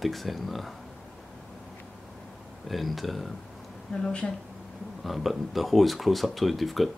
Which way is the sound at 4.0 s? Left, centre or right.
Centre.